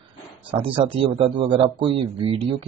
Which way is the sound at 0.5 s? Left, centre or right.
Right.